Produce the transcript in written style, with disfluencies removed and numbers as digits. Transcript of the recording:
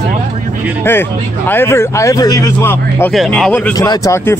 Hey, I ever leave as well. Okay, can I talk to you?